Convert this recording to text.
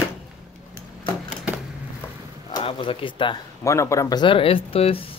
Ah, pues aquí está. Bueno, para empezar, esto es.